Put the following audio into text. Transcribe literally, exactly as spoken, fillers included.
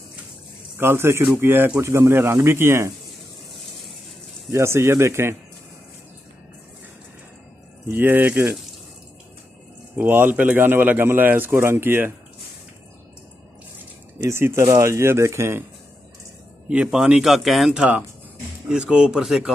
कल से शुरू किया है, कुछ गमले रंग भी किए हैं। जैसे ये देखें, ये एक वाल पे लगाने वाला गमला है, इसको रंग किया है। इसी तरह ये देखें, ये पानी का कैन था, इसको ऊपर से।